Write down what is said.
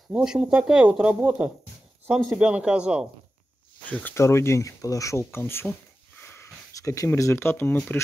Ну, в общем, такая вот работа. Сам себя наказал. Второй день подошел к концу. С каким результатом мы пришли?